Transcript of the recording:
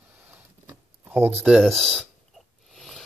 Holds this.